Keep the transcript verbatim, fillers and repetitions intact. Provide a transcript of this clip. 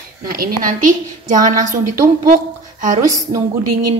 Nah, ini nanti jangan langsung ditumpuk, harus nunggu dingin.